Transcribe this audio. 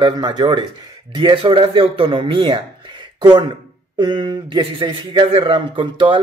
Mayores, 10 horas de autonomía, con un 16 GB de RAM, con toda